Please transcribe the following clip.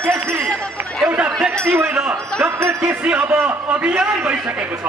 केसी एउटा व्यक्ति होइन, डाक्टर केसी अब अभियान भइसकेको छ।